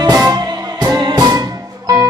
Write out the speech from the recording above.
(no speech)